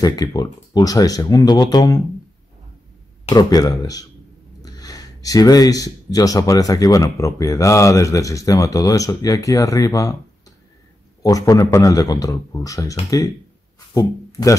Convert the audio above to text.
Equipo. Pulsáis segundo botón, propiedades. Si veis, ya os aparece aquí, bueno, propiedades del sistema, todo eso, y aquí arriba os pone panel de control. Pulsáis aquí, pum, ya.